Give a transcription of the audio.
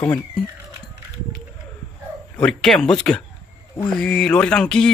Kawan. Lori kem bos ke? Wih, lori tangki.